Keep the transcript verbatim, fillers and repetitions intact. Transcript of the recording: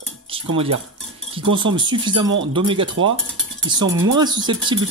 qui, comment dire, qui consomment suffisamment d'oméga trois, ils sont moins susceptibles.